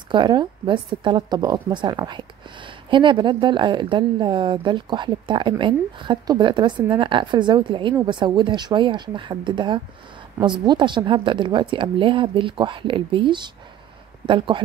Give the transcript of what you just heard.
ماسكارا بس 3 طبقات مثلا أو حاجة. هنا يا بنات ده الكحل بتاع MN خدته، بدات بس ان أنا اقفل زاوية العين وبسودها شوية عشان احددها مظبوط، عشان هبدا دلوقتي املاها بالكحل البيج. ده الكحل.